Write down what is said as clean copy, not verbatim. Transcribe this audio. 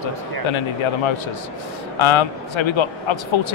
than any of the other motors. So we've got up to 14